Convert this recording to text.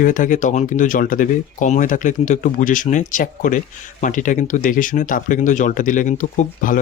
হয়ে থাকে তখন কিন্তু জলটা দেবে, কম হয়ে থাকলে কিন্তু একটু বুঝে শুনে চেক করে মাটিটা কিন্তু দেখে শুনে তারপরে কিন্তু জলটা দিলে কিন্তু খুব ভালো।